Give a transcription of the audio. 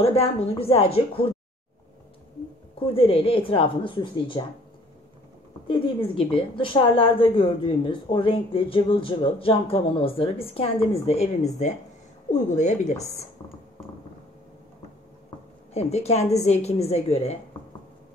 Ben bunu güzelce kurdeleyle etrafını süsleyeceğim. Dediğimiz gibi dışarılarda gördüğümüz o renkli cıvıl cıvıl cam kavanozları biz kendimiz de evimizde uygulayabiliriz. Hem de kendi zevkimize göre.